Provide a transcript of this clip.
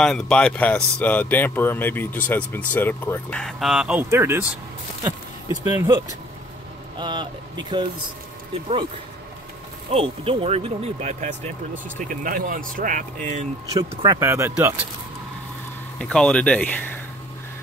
The bypass damper, maybe it just hasn't been set up correctly. Oh, there it is. It's been unhooked because it broke. Oh, but don't worry, we don't need a bypass damper. Let's just take a nylon strap and choke the crap out of that duct and call it a day.